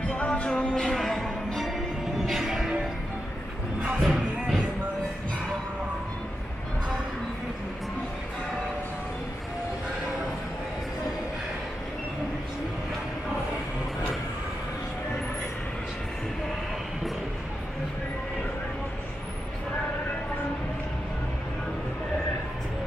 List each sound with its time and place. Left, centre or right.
0.1 s music: left
0.8 s music: centre
2.2 s music: centre
4.0 s music: centre